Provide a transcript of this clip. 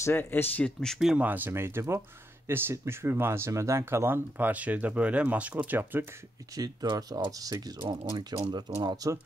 S71 malzemeydi bu. S71 malzemeden kalan parçayı da böyle maskot yaptık. 2, 4, 6, 8, 10, 12, 14, 16.